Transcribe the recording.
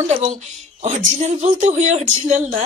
এবং অরিজিনাল বলতে ওই অরিজিনাল না।